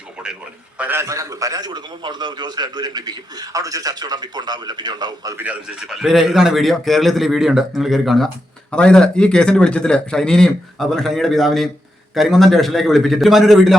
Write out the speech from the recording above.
പോട്ടെ എന്ന് പറഞ്ഞു. പരാതി കൊടുക്കുമ്പോൾ അവിടുത്തെ ഉദ്യോഗസ്ഥരെ രണ്ടുപേരെയും വിളിപ്പിക്കും. അവിടെ വെച്ച് ചർച്ച ഉണ്ടാകും, ഇപ്പോൾ ഉണ്ടാവില്ല, പിന്നെ ഉണ്ടാവും. അത് പിന്നെ അതനുസരിച്ച് പലരും ഇതാണ് വീഡിയോ. കേരളത്തിലെ വീഡിയോ ഉണ്ട്, നിങ്ങൾ കയറി കാണുക. അതായത് ഈ കേസിന്റെ വെളിച്ചത്തിൽ ഷൈനീനെയും അതുപോലെ ഷൈനിയുടെ പിതാവിനെയും കരിങ്കുന്നം സ്റ്റേഷനിലേക്ക് വിളിപ്പിച്ചിട്ട് ഏറ്റുമാനൂരെ വീട്ടിലെ.